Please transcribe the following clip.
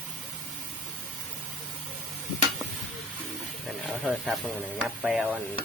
นั่นน่ะ เอาโทรศัพท์มึงน่ะ ยับไปเอาอัน